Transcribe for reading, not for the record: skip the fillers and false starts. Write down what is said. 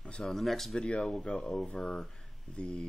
So in the next video, we'll go over the